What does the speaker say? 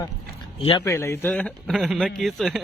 या प्यायला इथं नक्कीच.